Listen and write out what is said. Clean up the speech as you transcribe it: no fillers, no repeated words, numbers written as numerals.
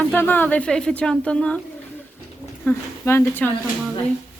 Çantanı al Efe, Efe çantanı al. Heh, ben de çantamı alayım.